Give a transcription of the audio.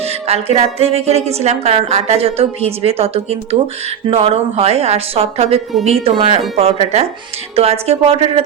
কালকে রাত্রে মেখে রেখেছিলাম, কারণ আটা যত ভিজবে তত কিন্তু নরম হয় আর সফট হবে খুবই তোমার পরোটাটা। তো আজকে পরোটাটা।